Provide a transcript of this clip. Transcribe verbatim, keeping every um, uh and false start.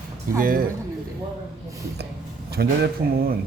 이게 전자제품은.